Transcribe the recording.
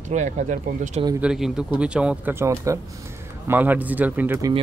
1050 টাকার ভিতরে কিন্তু খুবই চমৎকার চমৎকার মালহা digital printer premium.